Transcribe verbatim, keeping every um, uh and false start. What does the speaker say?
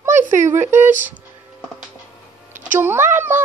My favorite is your mama.